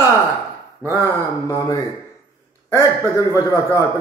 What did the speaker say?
Mamma mia! Ecco perché mi faceva caldo.